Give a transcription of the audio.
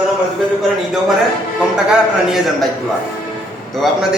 Number যোগাযোগ করেন, ঈদ অফারে কম টাকা আপনারা নিয়ে যান বাইকগুলো। তো আপনাদের।